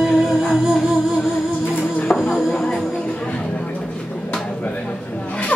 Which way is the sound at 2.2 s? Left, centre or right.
Centre.